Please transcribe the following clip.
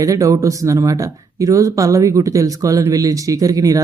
అయితే డౌట్ వస్తుందన్నమాట. ఈరోజు పల్లవి గుట్టు తెలుసుకోవాలని వెళ్ళిన శ్రీకర్కి.